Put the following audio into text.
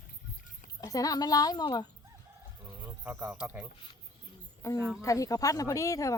ใส่น้ำไม่ร้ายมองว่ะ ข้าวเก่าข้าวแข็ง ถ้าที่เขาพัดนะพอดีเธอว่ะ